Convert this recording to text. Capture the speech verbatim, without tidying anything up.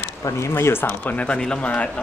ตอนนี้มาอยู่ สาม คนนะ ตอนนี้เรามา